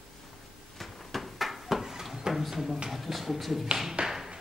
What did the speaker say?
Dan ons nou maar, wat is God se visie?